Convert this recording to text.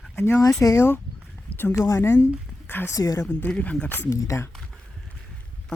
안녕하세요. 존경하는 가수 여러분들 반갑습니다.